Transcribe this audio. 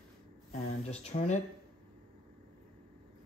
And just turn it.